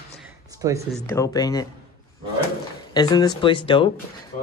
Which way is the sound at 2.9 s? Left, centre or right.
Centre.